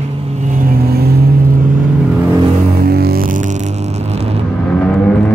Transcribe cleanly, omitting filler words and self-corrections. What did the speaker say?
(no speech)